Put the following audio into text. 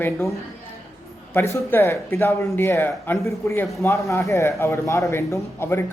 வேண்டும். பரிசுத்த பிதாவினுடைய அன்பிற்குரிய குமாரனாக அவர் மாற வேண்டும். அவருக்கு.